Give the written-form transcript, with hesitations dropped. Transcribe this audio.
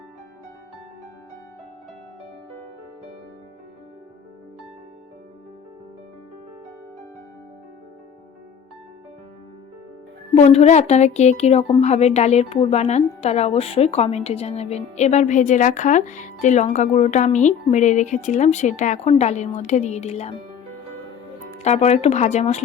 বন্ধুরা, আপনারা কে কীরকমভাবে ডালের পুর বানান তারা অবশ্যই কমেন্টে জানাবেন। এবার ভেজে রাখা যে লঙ্কা গুঁড়োটা আমি মেরে রেখেছিলাম সেটা এখন ডালের মধ্যে দিয়ে দিলাম। তারপর একটু ভাজা মশলা।